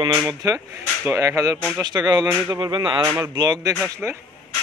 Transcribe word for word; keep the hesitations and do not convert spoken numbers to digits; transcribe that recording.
মধ্যে। তো এক হাজার পঞ্চাশ টাকা হলে নিতে পারবেন। আর আমার ব্লগ দেখে আসলে?